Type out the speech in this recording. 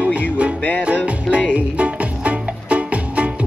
You a better place.